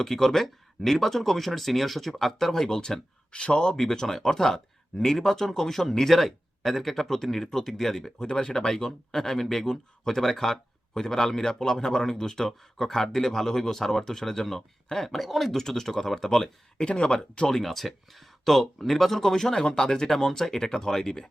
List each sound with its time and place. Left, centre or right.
0.1 s speech: centre; by 3.8 s left
3.8 s speech: centre
16.7 s speech: left
17.5 s speech: centre
19.1 s speech: centre